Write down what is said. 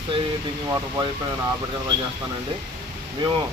Drinking water project నేను ఆపరేటర్గా పనిచేస్తానండి. మేము.